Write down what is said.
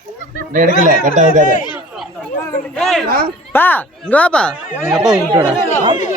இன்னும் எடுக்கல, கரெக்டா இருக்காத. பா, இங்க வாப்பா. எங்க அப்பா கூப்பிட்டுடா.